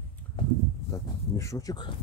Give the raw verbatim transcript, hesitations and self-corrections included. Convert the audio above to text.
Так, мешочек.